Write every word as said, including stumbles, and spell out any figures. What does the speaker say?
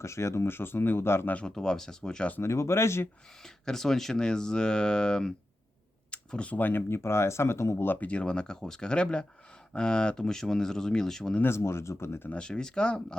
Що я думаю, що основний удар наш готувався свого часу на лівобережжі Херсонщини з е, форсуванням Дніпра. І саме тому була підірвана Каховська гребля, е, тому що вони зрозуміли, що вони не зможуть зупинити наші війська.